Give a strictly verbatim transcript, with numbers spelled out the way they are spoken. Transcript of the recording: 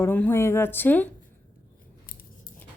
গরম হয়ে গেছে।